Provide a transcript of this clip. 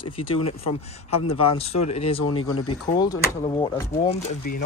If you're doing it from having the van stood, it is only going to be cold until the water's warmed and being